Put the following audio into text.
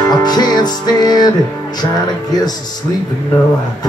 I can't stand it, trying to get some sleep, and no, I